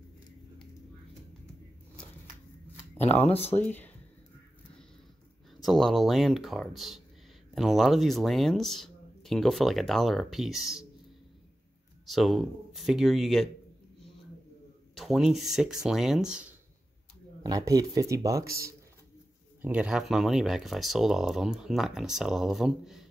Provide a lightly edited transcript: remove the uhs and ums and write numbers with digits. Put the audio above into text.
And honestly, it's a lot of land cards. And a lot of these lands can go for like $1 a piece. So figure you get 26 lands, and I paid 50 bucks. I can get half my money back if I sold all of them. I'm not going to sell all of them.